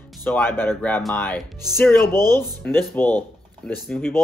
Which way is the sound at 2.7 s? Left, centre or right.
Centre.